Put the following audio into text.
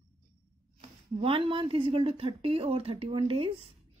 1 month is equal to 30 or 31 days.